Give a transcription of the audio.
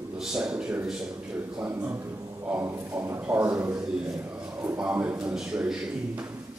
The Secretary, Secretary Clinton, on the part of the Obama administration.